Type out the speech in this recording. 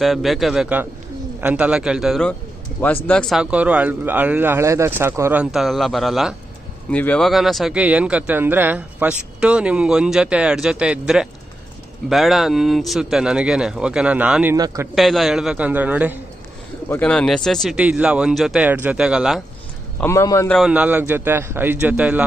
ಬೇಕೇ ಬೇಕಾ ಅಂತೆಲ್ಲ ಕೇಳ್ತಾಯಿದ್ರು. ಹೊಸ್ದಾಗಿ ಸಾಕೋರು ಹಳೇದಾಗಿ ಸಾಕೋರು ಅಂತೆಲ್ಲ ಬರಲ್ಲ. ನೀವು ಯಾವಾಗನ ಸಾಕಿ ಏನು ಕತೆ ಅಂದರೆ, ಫಸ್ಟು ನಿಮ್ಗೆ ಒಂದು ಜೊತೆ ಎರಡು ಜೊತೆ ಇದ್ದರೆ ಬೇಡ ಅನಿಸುತ್ತೆ ನನಗೇನೆ, ಓಕೆನಾ. ನಾನು ಇನ್ನೂ ಕಟ್ಟೇ ಇಲ್ಲ ಹೇಳ್ಬೇಕಂದ್ರೆ ನೋಡಿ, ಓಕೆನಾ. ನೆಸೆಸಿಟಿ ಇಲ್ಲ ಒಂದು ಜೊತೆ ಎರಡು ಜೊತೆಗಲ್ಲ. ಅಮ್ಮಮ್ಮ ಅಂದರೆ ಒಂದು 4 ಜೊತೆ 5 ಜೊತೆ ಇಲ್ಲ.